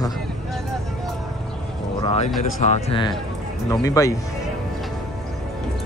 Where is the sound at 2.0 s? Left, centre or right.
Left.